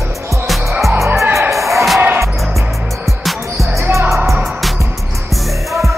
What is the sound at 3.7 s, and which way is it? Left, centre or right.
Basketball bounce, right.